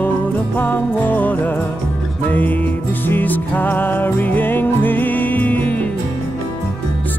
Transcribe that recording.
Upon water, maybe she's carrying me.